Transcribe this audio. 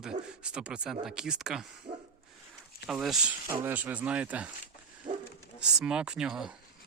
Стопроцентна кістка. Але ж ви знаєте, смак в нього.